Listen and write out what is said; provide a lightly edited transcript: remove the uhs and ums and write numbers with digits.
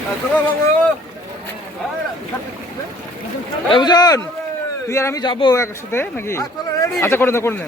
এ বুঝন, তুই আর আমি যাবো একসাথে নাকি? আচ্ছা, করে নে, করে নে।